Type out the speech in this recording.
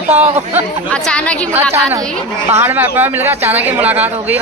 अचानक ही मुलाकात हुई। पहाड़ में मिल गया, अचानक ही मुलाकात हो गई।